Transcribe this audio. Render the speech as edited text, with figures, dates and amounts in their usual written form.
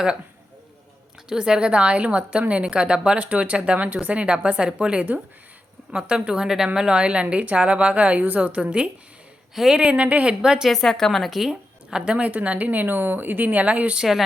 చూసారు కదా, ఆయిల్ మొత్తం నేను ఇంకా డబ్బాలో స్టోర్ చేద్దామని చూసాను. ఈ డబ్బా సరిపోలేదు. మొత్తం 200 ml oil అండి. చాలా బాగా యూజ్ అవుతుంది. హెయిర్ ఏంటంటే హెడ్ బాత్ చేశాక మనకి అర్థమవుతుందండి. నేను దీన్ని ఎలా యూజ్ చేయాలి.